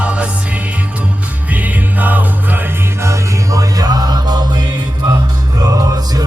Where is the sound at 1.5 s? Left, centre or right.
Right.